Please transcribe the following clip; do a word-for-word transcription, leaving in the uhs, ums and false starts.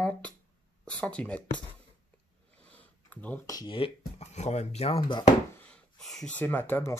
Centimètres. Donc qui est quand même bien, bah, c'est ma table en